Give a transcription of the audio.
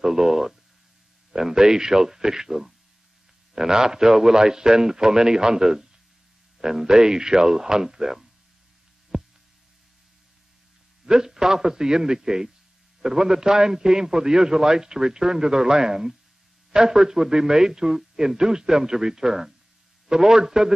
The Lord, and they shall fish them. And after will I send for many hunters, and they shall hunt them. This prophecy indicates that when the time came for the Israelites to return to their land, efforts would be made to induce them to return. The Lord said that